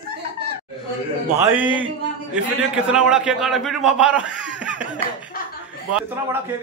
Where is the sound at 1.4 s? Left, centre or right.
Centre.